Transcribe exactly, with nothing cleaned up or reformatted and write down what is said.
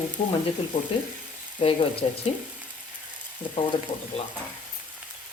உப்பு மஞ்சத்தூள் போட்டு வேக வச்சாச்சு. இந்த பவுடர் போட்டுக்கலாம்.